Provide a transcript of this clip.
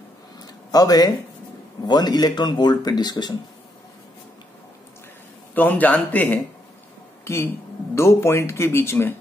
अब है 1 electron volt पे डिस्कशन। तो हम जानते हैं कि दो पॉइंट के बीच में।